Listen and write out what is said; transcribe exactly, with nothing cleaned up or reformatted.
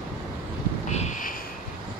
(no speech)